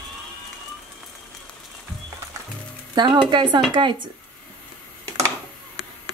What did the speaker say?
然后盖上盖子。